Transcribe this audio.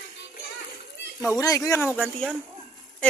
Maura gue yang nggak mau gantian.